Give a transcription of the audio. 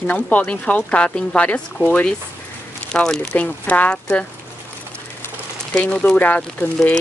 Não podem faltar, tem várias cores, tá? Olha, tem no prata, tem no dourado também.